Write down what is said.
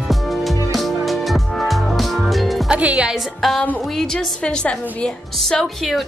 Okay, you guys, we just finished that movie. So cute.